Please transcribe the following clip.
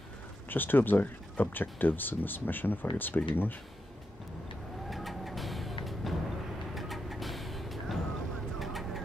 Just two objectives in this mission, if I could speak English.